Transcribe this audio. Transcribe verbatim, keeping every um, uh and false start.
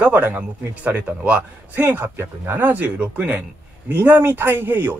ガバラが目撃されたのはせんはっぴゃくななじゅうろくねん、南太平洋。